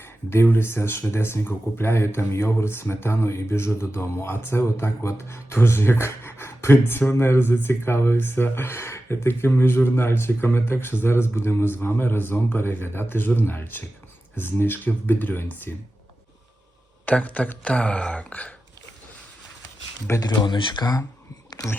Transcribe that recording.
Дивлюся, швидесенько купляю там йогурт, сметану і біжу додому. А це отак от теж як пенсіонер зацікавився такими журнальчиками. Так що зараз будемо з вами разом переглядати журнальчик. Знижки в Бедронці. Так. Бедреночка. В